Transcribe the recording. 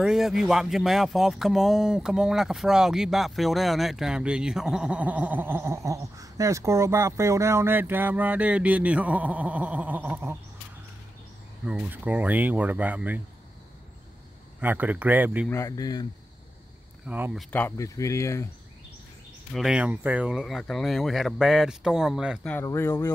Hurry up, you wiped your mouth off. Come on, come on like a frog. You about fell down that time, didn't you? That squirrel about fell down that time right there, didn't he? No, squirrel, he ain't worried about me. I could have grabbed him right then. I'm gonna stop this video. Limb fell, looked like a limb. We had a bad storm last night, a real, real